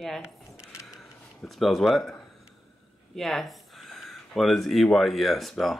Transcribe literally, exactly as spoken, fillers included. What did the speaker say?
Yes. It spells what? Yes. What does E Y E S spell?